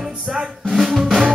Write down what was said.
Inside.